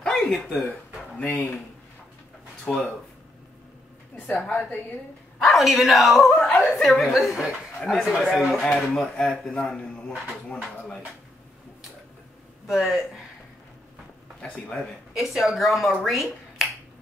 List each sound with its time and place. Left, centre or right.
0.0 s a sound: centre
0.3 s a man's voice: centre
1.1 s speech: left
2.7 s speech: centre
4.3 s a woman's voice: left
5.4 s speech: centre
9.5 s a man's voice: centre
12.6 s speech: centre
14.4 s a man's voice: centre
15.1 s speech: centre